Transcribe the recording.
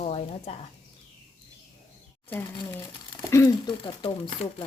อยเนาะจ้ะ จ้านี่ ตุ๊กกะต้มซุปแล้ว